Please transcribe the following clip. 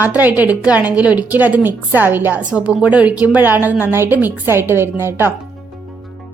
മാത്രമായിട്ട് എടുക്കുകയാണെങ്കിൽ ഒരിക്കലും അത് മിക്സ് ആവില്ല. സോപ്പും കൂടെ ഒഴിക്കുമ്പോഴാണ് അത് നന്നായിട്ട് മിക്സ് ആയിട്ട് വരുന്നത് കേട്ടോ.